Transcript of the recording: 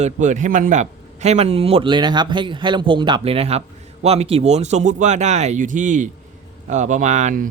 ดเปิดให้มันแบบให้มันหมดเลยนะครับ ให้ลำโพงดับเลยนะครับ ว่ามีกี่โวลต์สมมุติว่าได้อยู่ที่ ประมาณ